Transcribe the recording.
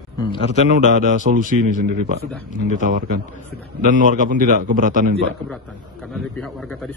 Artinya udah ada solusi ini sendiri, Pak, Sudah. Yang ditawarkan. Sudah. Dan warga pun tidak keberatan ini, Pak? Tidak keberatan, karena dari pihak warga tadi.